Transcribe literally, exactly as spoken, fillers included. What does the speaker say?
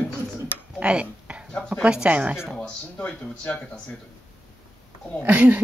あれ、起こしちゃいました。しんどいと打ち明けた生徒に。顧問。